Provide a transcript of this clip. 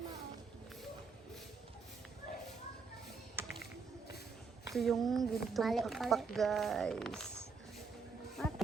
Ito yung gintong pakpak, guys.